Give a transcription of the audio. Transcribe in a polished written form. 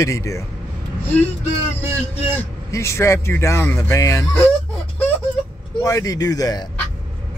Did he do? He strapped you down in the van. Why'd he do that?